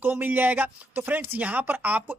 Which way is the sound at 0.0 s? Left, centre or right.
Right.